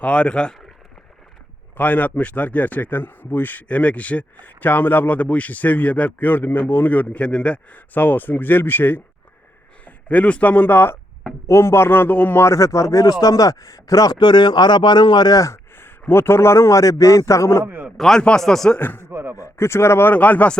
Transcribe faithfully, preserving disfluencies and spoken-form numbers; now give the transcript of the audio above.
Harika. Kaynatmışlar gerçekten bu iş emek işi. Kamil abla da bu işi seviyor. Ben gördüm, ben onu gördüm kendinde. Sağ olsun, güzel bir şey. Veli Ustam'ın da on barnağında on marifet var. Veli Ustam da traktörün, arabanın var ya, motorların var ya, beyin takımının kalp hastası. Küçük araba. Küçük arabaların kalp hastası.